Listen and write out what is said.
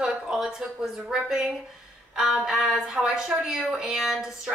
All it took was ripping as how I showed you and